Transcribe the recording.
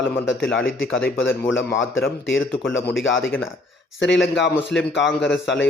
பாராளுமன்றத்தில் அழைத்து கதைப்பதன் மூலம் மாத்திரம் தீர்த்து கொள்ள முடியாது என ஸ்ரீலங்கா முஸ்லிம் காங்கிரஸ் தலைவர்.